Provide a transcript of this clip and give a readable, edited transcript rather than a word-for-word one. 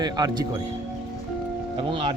আরজি করে এবং।